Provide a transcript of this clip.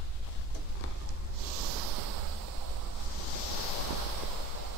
(no speech)